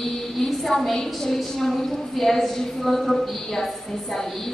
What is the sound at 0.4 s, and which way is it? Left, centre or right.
A woman's voice, centre.